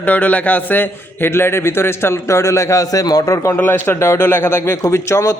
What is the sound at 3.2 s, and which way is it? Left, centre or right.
Speech, left.